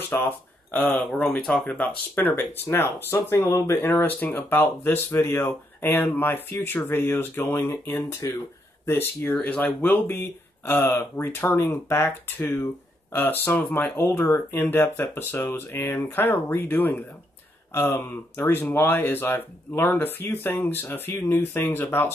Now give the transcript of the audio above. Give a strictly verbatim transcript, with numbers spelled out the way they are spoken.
First off, uh, we're gonna be talking about spinnerbaits. Now, something a little bit interesting about this video and my future videos going into this year is I will be uh, returning back to uh, some of my older in-depth episodes and kind of redoing them. Um, the reason why is I've learned a few things, a few new things about